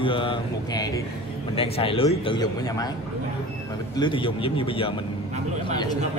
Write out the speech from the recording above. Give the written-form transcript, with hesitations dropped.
Một ngày đi, mình đang xài lưới tự dùng của nhà máy, mà lưới tự dùng giống như bây giờ mình.